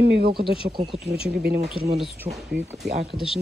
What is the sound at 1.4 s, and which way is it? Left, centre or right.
Speech, right.